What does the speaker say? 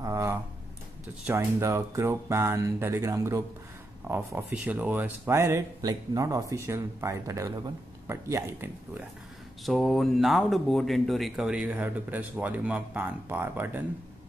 Just join the group and Telegram group of official OS Viret, like not official by the developer, but yeah, you can do that. So now to boot into recovery, you have to press volume up and power button.